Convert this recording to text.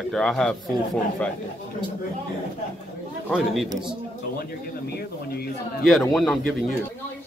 I have full form factor. I don't even need these. The one you're giving me or the one you're using now? Yeah, the one I'm giving you.